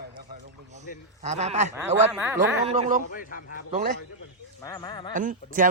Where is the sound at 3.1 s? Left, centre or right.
Left.